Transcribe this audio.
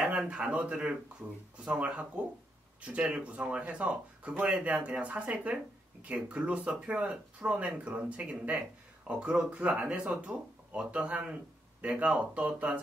다양한 단어들을 구성을 하고 주제를 구성을 해서 그거에 대한 그냥 사색을 이렇게 글로써 풀어낸 그런 책인데 그 안에서도 어떠한 내가 어떠어떠한.